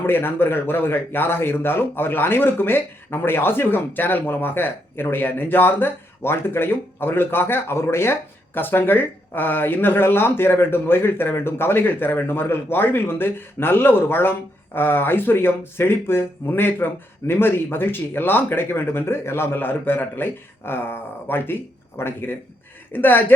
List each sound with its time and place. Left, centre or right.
0.0 s a woman's voice: left